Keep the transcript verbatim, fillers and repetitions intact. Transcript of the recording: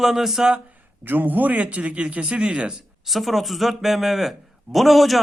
Uygulanırsa cumhuriyetçilik ilkesi diyeceğiz. sıfır otuz dört B M W. Bunu hocam.